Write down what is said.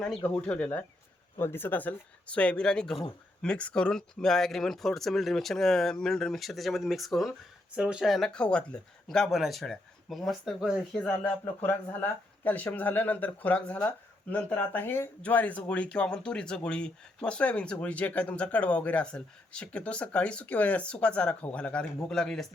आणि गहू ठेवलेला आहे, तुम्हाला दिसत असेल. सोयाबीन आणि गहू मिक्स करून ॲग्रीमेंट फोरचं मिनरल मिक्सचर त्याच्यामध्ये मिक्स करून सर्व शेळ्यांना खाऊ घातलं, गाभणा शेळ्या. मग मस्त हे झालं आपलं, खुराक झाला, कॅल्शियम झालं, नंतर खुराक झाला. नंतर आता हे ज्वारीचं गोळी किंवा आपण तुरीचं गोळी किंवा सोयाबीनचं गोळी, जे काय तुमचा कडवा वगैरे असेल, शक्यतो सकाळी सुका चारा खाऊ घाला, कारण भूक लागलेली असते.